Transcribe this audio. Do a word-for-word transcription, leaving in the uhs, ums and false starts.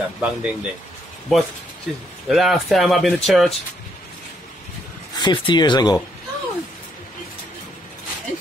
Bang ding ding. But she, the last time I've been to church, fifty years ago.